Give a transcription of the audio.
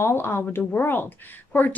All over the world.